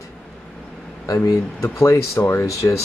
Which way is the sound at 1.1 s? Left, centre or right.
Left.